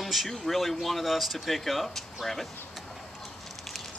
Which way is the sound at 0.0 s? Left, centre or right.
Centre.